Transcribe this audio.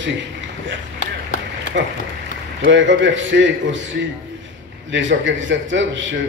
Je voudrais remercier aussi les organisateurs, M.